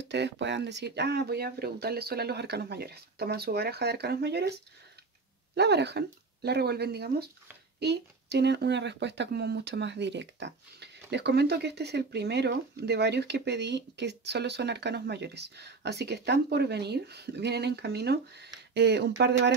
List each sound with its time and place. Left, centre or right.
0.1 s speech: right